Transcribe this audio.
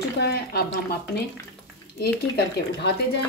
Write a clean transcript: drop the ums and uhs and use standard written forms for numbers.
चुका है। अब हम अपने एक ही करके उठाते जाएंगे।